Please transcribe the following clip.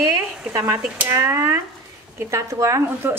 Kita matikan, kita tuang untuk